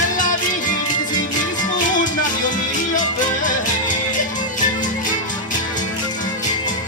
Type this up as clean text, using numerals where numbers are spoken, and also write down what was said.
La vita si mi risponde, Dio mio bene.